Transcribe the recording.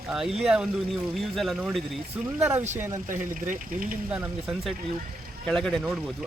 ಇಲ್ಲಿಯ ಒಂದು ನೀವು ವ್ಯೂಸ್ ಎಲ್ಲ ನೋಡಿದ್ರಿ. ಸುಂದರ ವಿಷಯ ಏನಂತ ಹೇಳಿದ್ರೆ, ಇಲ್ಲಿಂದ ನಮಗೆ ಸನ್ಸೆಟ್ ವ್ಯೂ ಕೆಳಗಡೆ ನೋಡ್ಬೋದು.